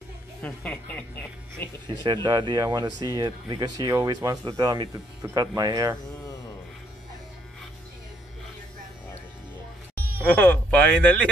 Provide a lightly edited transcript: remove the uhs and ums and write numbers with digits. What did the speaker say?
She said, "Daddy, I want to see it," because she always wants to tell me to cut my hair. Oh, finally.